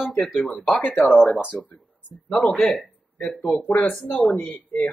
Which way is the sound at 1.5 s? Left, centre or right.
Left.